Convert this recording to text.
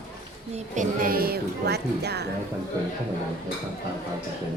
นี่เป็นในวัดจ้ะ แล้วบรรจงเข้ามายังให้ตั้งตาความจำเป็น